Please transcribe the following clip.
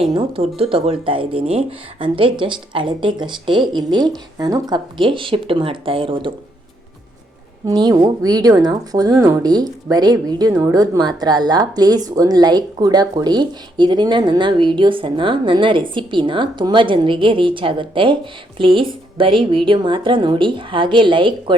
ಇನ್ನು ತುರಿದು ತಗೊಳ್ತಾ ಇದ್ದೀನಿ. ಅಂದರೆ ಜಸ್ಟ್ ಅಳತೆಗಷ್ಟೇ ಇಲ್ಲಿ ನಾನು ಕಪ್ಗೆ ಶಿಫ್ಟ್ ಮಾಡ್ತಾ ಇರೋದು. ನೀವು ವಿಡಿಯೋನ ಫುಲ್ ನೋಡಿ, ಬರೀ ವಿಡಿಯೋ ನೋಡೋದು ಮಾತ್ರ ಅಲ್ಲ, ಪ್ಲೀಸ್ ಒಂದು ಲೈಕ್ ಕೂಡ ಕೊಡಿ. ಇದರಿಂದ ನನ್ನ ವೀಡಿಯೋಸನ್ನು, ನನ್ನ ರೆಸಿಪಿನ ತುಂಬ ಜನರಿಗೆ ರೀಚ್ ಆಗುತ್ತೆ. ಪ್ಲೀಸ್ ಬರೀ ವಿಡಿಯೋ ಮಾತ್ರ ನೋಡಿ, ಹಾಗೆ ಲೈಕ್.